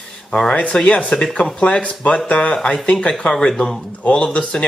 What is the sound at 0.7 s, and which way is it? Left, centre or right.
Speech, left.